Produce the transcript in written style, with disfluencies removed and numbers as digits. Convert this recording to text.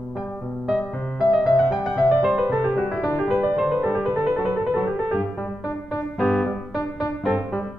(no speech)